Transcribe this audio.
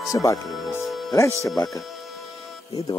Собаки у нас. Раз собака. И два.